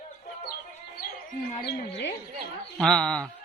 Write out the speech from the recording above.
ఆ.